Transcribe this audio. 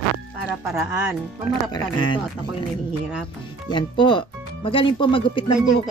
Para-paraan. Humarap ka dito at ako'y nahihirapan. Yan po. Magaling po magupit ng buhok.